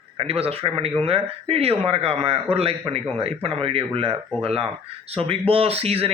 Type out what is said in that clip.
கண்டிப்பாக சப்ஸ்கிரைப் பண்ணிக்கோங்க. வீடியோ மறக்காமல் ஒரு லைக் பண்ணிக்கோங்க. இப்போ நம்ம வீடியோக்குள்ளே போகலாம். So Bigg Boss season